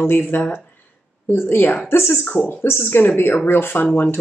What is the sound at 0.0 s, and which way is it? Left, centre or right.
A woman's voice, left.